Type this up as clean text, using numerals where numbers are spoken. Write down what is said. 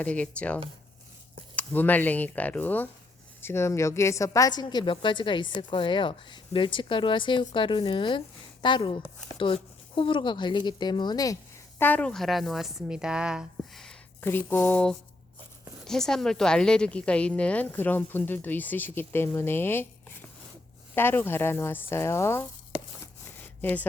되겠죠. 무말랭이 가루. 지금 여기에서 빠진 게 몇 가지가 있을 거예요. 멸치가루와 새우가루는 따로, 또 호불호가 갈리기 때문에 따로 갈아 놓았습니다. 그리고 해산물 또 알레르기가 있는 그런 분들도 있으시기 때문에 따로 갈아 놓았어요. 그래서